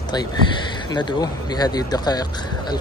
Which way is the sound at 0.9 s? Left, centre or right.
Centre.